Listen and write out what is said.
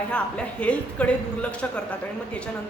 ह्या आपल्या हेल्थकडे दुर्लक्ष करतात आणि मग त्याच्यानंतर.